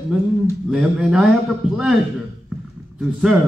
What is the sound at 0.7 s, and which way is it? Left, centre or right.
Speech, centre.